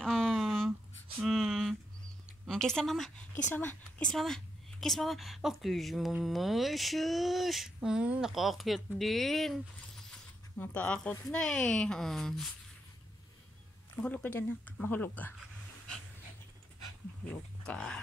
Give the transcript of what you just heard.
Kiss na mama. Kiss mama. Kiss mama. Kiss mama. Oh, kiss mama. Shush. Nakaakyat din. Natakot na eh. Mahulog ka dyan, nak. Mahulog ka. Mahulog ka.